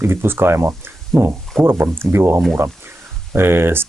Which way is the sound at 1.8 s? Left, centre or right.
Right.